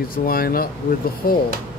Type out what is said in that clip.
Needs to line up with the hole.